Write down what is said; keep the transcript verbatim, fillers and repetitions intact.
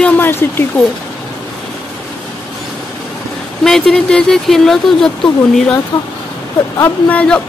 हमारी सिटी को। मैं इतनी देर से खेल रहा था जब तो हो नहीं रहा था, और अब मैं जब।